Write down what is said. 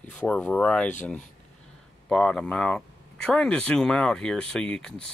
Before Verizon bought them out. I'm trying to zoom out here so you can